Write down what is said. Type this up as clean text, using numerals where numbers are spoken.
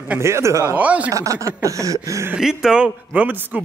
Com medo? Tá lógico. Então, vamos descobrir.